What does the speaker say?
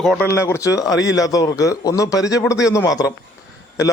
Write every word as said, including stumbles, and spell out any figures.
ഹോട്ടലിനെ കുറിച്ച് അറിയില്ലാത്തവർക്ക് ഒന്ന് പരിചയപ്പെടുത്തിയെന്ന് മാത്രം.